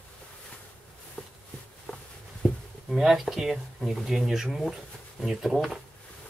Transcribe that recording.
Мягкие, нигде не жмут, не трут.